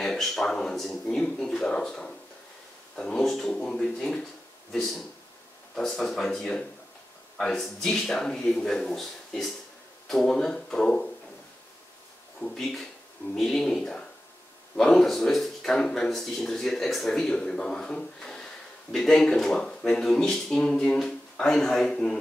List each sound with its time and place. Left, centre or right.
0.0 s a man's voice: centre
5.8 s a man's voice: centre
12.4 s speech: left
13.3 s speech: centre